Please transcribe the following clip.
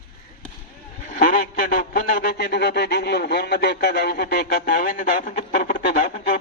सुरेख चेंडू पुन्हा एकदा चेंडू जातोय डिग्लर झोन मध्ये एका धावेसाठी. एका धावेने धावसंख्येत फरक पडते. धावसंख्या.